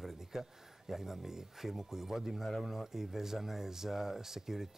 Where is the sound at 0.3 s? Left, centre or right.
Centre.